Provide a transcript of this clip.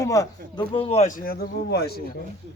До побачення, до побачення.